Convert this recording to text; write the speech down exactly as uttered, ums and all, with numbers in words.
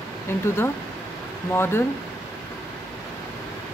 into the model.